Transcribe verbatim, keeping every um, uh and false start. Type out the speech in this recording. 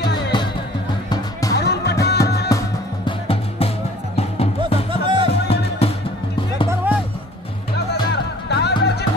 अरुण पठाण. दस हजार, दहा हजारची.